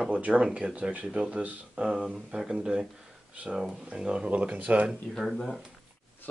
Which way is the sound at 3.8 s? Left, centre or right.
Right.